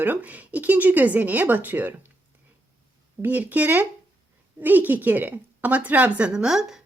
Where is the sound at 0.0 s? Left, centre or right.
Right.